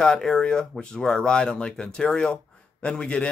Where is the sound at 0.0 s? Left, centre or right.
Centre.